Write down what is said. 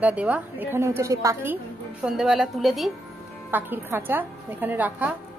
দেওয়া। এখানে হচ্ছে সেই পাখি, সন্ধেবেলা তুলে দিই, পাখির খাঁচা এখানে রাখা।